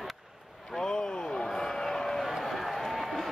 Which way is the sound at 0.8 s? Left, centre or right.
Left.